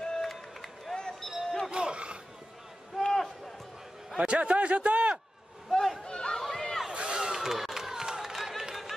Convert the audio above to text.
Vai, já tá, já tá!